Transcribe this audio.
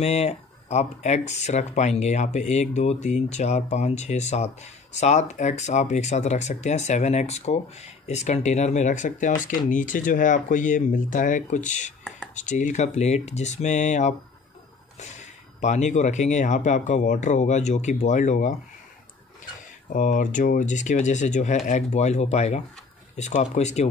में आप एग्स रख पाएंगे। यहाँ पे 1 2 3 4 5 6 7, 7 एग्स आप एक साथ रख सकते हैं। 7 एग्स को इस कंटेनर में रख सकते हैं। उसके नीचे जो है आपको ये मिलता है कुछ स्टील का प्लेट जिसमें आप पानी को रखेंगे। यहाँ पे आपका वाटर होगा जो कि बॉयल्ड होगा और जो जिसकी वजह से जो है एग बॉयल हो पाएगा। इसको आपको इसके